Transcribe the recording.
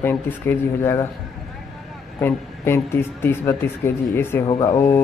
35 kg हो जाएगा, 35 30 32 kg ऐसे होगा। ओ।